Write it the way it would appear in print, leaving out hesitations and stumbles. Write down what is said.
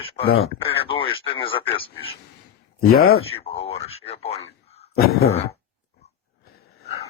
Да. Я думаю, що ти не записуєш. Я? Чіп говориш, я понял.